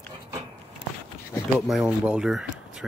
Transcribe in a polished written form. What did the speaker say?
I built my own welder. It's right.